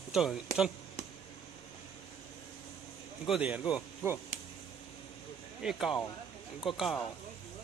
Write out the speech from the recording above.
चल चल, go there, go go. A cow, go cow.